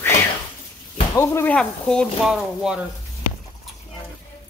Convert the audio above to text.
Yeah, hopefully we have a cold bottle of water.